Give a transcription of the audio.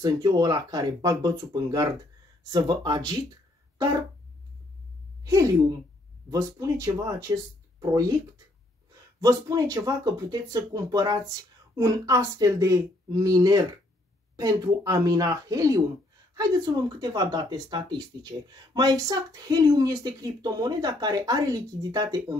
Sunt eu ăla care bag bățul în gard să vă agit, dar Helium, vă spune ceva acest proiect? Vă spune ceva că puteți să cumpărați un astfel de miner pentru a mina Helium? Haideți să luăm câteva date statistice. Mai exact, Helium este criptomoneda care are lichiditate în